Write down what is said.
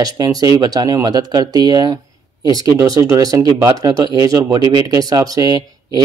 Chest pain से भी बचाने में मदद करती है। इसकी डोसेज ड्यूरेशन की बात करें तो एज और बॉडी वेट के हिसाब से।